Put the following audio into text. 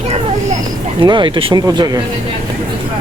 না, এটা সুন্দর জায়গা।